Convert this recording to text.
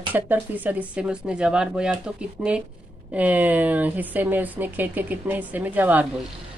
75% हिस्से में उसने जवार बोया, तो कितने हिस्से में उसने खेत के कितने हिस्से में जवार बोई?